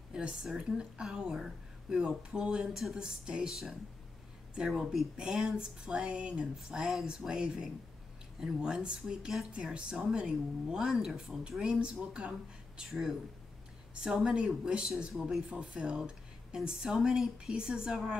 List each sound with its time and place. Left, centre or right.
0.1 s speech: centre
4.6 s speech: centre
14.0 s speech: centre